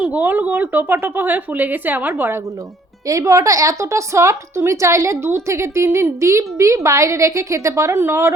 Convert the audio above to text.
গোল গোল টোপা টোপা হয়ে ফুলে গেছে আমার বড়াগুলো। এই বড়াটা এতটা সফট, তুমি চাইলে 2 থেকে 3 দিন দিব্যি বাইরে রেখে খেতে পারো, নরম।